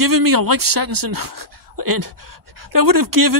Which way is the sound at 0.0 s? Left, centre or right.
Right.